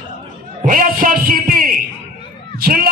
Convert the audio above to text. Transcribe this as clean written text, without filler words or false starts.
వైఎస్ఆర్సీపీ జిల్లా.